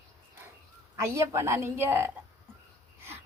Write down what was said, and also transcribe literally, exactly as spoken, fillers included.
ஐயப்பனா நீங்கள்?